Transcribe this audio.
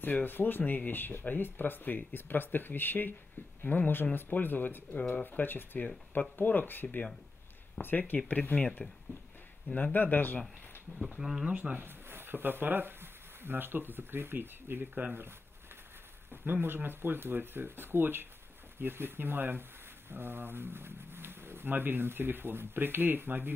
Сложные вещи, а есть простые. Из простых вещей мы можем использовать в качестве подпорок себе всякие предметы. Иногда даже вот нам нужно фотоаппарат на что-то закрепить или камеру. Мы можем использовать скотч, если снимаем мобильным телефоном, приклеить мобильный.